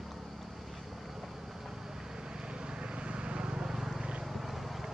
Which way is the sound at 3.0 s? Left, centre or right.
Right.